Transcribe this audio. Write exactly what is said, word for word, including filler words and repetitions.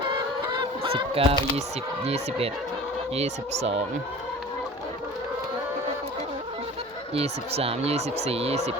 สิบเก้า ยี่สิบ ยี่สิบเอ็ด ยี่สิบสอง ยี่สิบสาม ยี่สิบสี่ ยี่สิบ